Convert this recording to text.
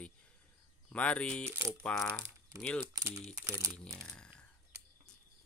Mari Opa Milky Candy-nya.